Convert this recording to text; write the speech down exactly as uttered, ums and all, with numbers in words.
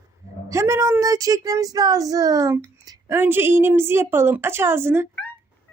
Hemen onları çekmemiz lazım. Önce iğnemizi yapalım. Aç ağzını.